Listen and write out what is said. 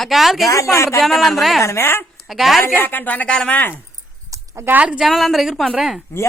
గాలికి ఎగిరిపోండ్రు జనాలందరూ. గాలికి లేకంటే వండకాలమా? గాలికి జనాలు అందరూ ఎగిరిపోండ్రే.